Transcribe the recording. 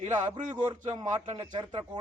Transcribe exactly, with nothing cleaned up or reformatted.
ఇలా అభివృద్ధి కోసం మాట్లాడిన చరిత్ర కూడా.